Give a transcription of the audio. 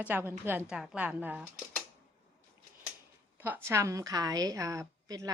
จ้าเพื่อนๆ จากร้านเพาะชำขาย เป็นร